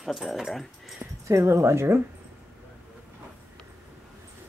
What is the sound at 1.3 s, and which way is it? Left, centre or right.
Speech, right.